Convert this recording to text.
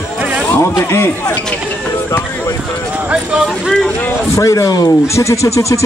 Off the ant. Fredo.